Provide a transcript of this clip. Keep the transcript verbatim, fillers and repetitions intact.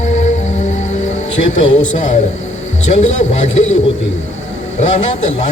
शेत ओसाड, जंगल वाढलेली होती. रानात.